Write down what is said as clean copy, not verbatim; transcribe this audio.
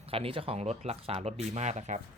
คันนี้เจ้าของรถรักษารถดีมากนะครับ